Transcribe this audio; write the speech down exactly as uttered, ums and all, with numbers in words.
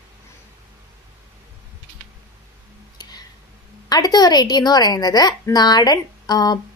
അടുത്ത വെറൈറ്റി എന്ന് പറയുന്നത് നാടൻ